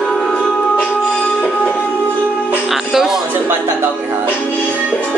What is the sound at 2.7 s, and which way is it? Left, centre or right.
Music, centre.